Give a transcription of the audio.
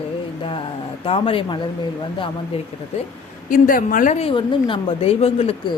இந்த தாமரை மலர் மேல் வந்து அமர்ந்திருக்கிறது. இந்த மலரை வந்து நம்ம தெய்வங்களுக்கு